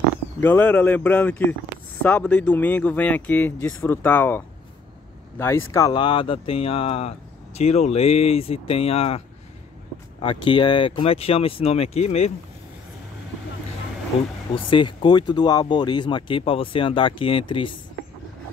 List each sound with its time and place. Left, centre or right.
0.4 s speech: centre
5.7 s speech: centre
10.2 s speech: centre
14.5 s speech: left